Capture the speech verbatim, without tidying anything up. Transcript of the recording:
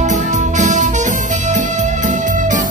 (no speech)